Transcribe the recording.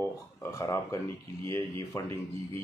ख़राब करने के लिए ये फंडिंग दी गई।